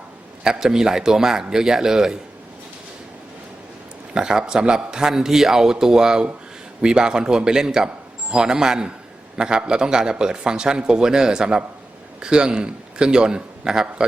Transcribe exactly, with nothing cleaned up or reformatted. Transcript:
แอปจะมีหลายตัวมากเยอะแยะเลย นะครับสำหรับท่านที่เอาตัว V-Bar Control ไปเล่นกับหอน้ำมันนะครับ เราต้องการจะเปิดฟังก์ชัน Governor สำหรับเครื่องเครื่องยนต์นะครับก็